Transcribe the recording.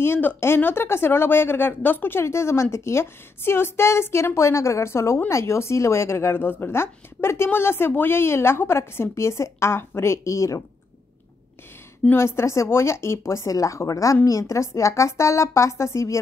En otra cacerola voy a agregar 2 cucharitas de mantequilla. Si ustedes quieren pueden agregar solo una, yo sí le voy a agregar 2, ¿verdad? Vertimos la cebolla y el ajo para que se empiece a freír nuestra cebolla y pues el ajo, ¿verdad? Mientras acá está la pasta así bien.